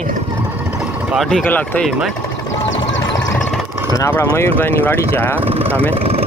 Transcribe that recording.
તો 2.5 કલાક થઈ એમાં. અને આપણા મયુરભાઈની વાડી છે આ સામે.